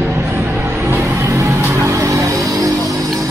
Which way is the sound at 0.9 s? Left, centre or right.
Right.